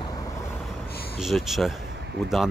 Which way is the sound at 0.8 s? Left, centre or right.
Left.